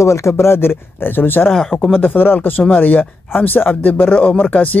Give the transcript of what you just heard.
Gobolka Banaadir. Ra-iisul wasaaraha xukuumadda federaalka Soomaaliya Xamse Cabdibarre oo markaasi.